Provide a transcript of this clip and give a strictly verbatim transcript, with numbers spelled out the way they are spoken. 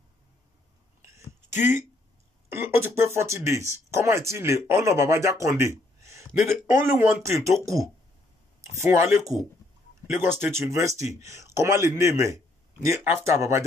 Kí ó ti pé forty days kọ́má ìtì lè ọ̀nà Baba Jákàndé ní the only one thing tó kù fún wa lẹ́kọ̀ọ́, Lagos State University, kọ́má lè name ẹ̀ ní after Baba.